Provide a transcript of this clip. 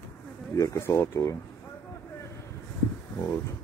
Ярко-салатовую. Вот.